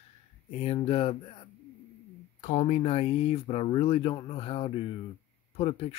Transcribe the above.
And call me naive, but I really don't know how to put a picture.